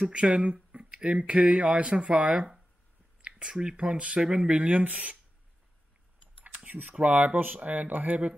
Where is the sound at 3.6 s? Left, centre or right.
Centre.